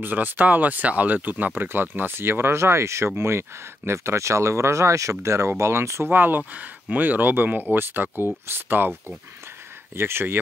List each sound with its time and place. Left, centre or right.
0.0 s speech: right
3.2 s speech: right
5.2 s speech: right
5.6 s speech: right
6.0 s speech: right
9.9 s speech: right